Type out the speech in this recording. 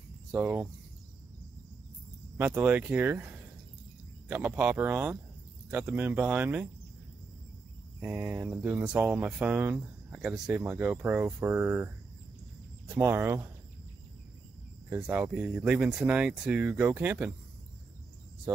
So I'm at the lake here, got my popper on, got the moon behind me, and I'm doing this all on my phone. I got to save my GoPro for tomorrow because I'll be leaving tonight to go camping. So.